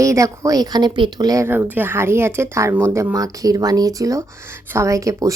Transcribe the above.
এই দেখো এখানে পেতলের যে হাঁড়ি আছে তার মধ্যে মা ক্ষীর বানিয়েছিল সবাইকে।